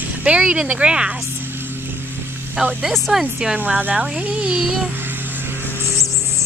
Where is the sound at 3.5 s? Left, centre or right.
Right.